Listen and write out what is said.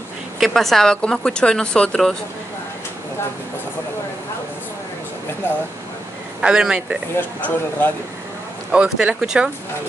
¿Qué pasaba? ¿Cómo escuchó de nosotros? No, pues mi esposa fue la que me contó eso. Yo no sabía nada. A ver, Maite. Ella escuchó en el radio. ¿O usted la escuchó?